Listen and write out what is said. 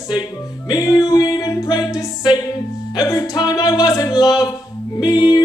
Satan. Me, you even prayed to Satan every time I was in love. Me.